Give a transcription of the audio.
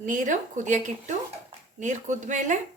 ನೀರು ಕುದಿಯೋಕ್ಕಿಟ್ಟು, ನೀರು ಕುದ್ಮೇಲೆ.